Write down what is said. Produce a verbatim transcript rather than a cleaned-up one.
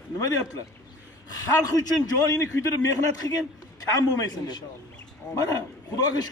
Nima deyaptilar? Xalq uchun joningni kuydirib mehnat qilgin, kam bo'lmaysan deyapti. Mana Xudoga.